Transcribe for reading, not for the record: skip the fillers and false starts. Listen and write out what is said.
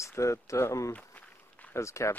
That has